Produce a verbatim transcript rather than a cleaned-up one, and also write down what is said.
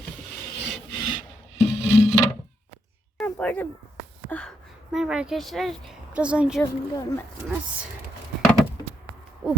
Ha, bu arada ah, merhaba arkadaşlar. Biraz önce görmediniz. Uh.